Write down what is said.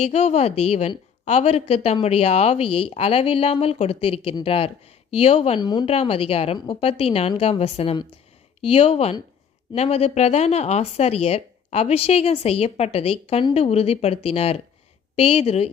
யெகோவா தேவன் அவருக்கு தம்முடைய ஆவியை அளவில்லாமல் கொடுத்திருக்கின்றார். யோவான் 3ஆம் அதிகாரம் 34ஆம் வசனம். யோவான் நமது பிரதான ஆசாரியர் அபிஷேகம் செய்யப்பட்டதை கண்டு உறுதிப்படுத்தினார். பேதுரு.